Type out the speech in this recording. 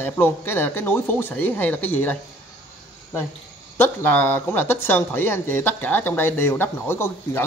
Đẹp luôn. Cái này là cái núi Phú Sĩ hay là cái gì đây? Đây, tích là cũng là tích sơn thủy anh chị, tất cả trong đây đều đắp nổi có gợn.